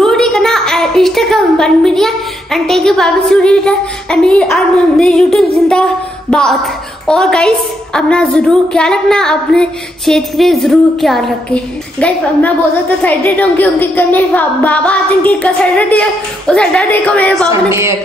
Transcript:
जरूर करना Instagram 1 million and take Baba studio मेरी यूट्यूब जिंदाबाद। और गाइस अपना जरूर ख्याल रखना, अपने सेहत के लिए जरूर ख्याल रखें। गाइस मैं बोल रहा था सैटरडे उनके कल मेरे बाबा आते हैं कि कल सैटरडे है और सैटरडे को मेरे बाबा ने।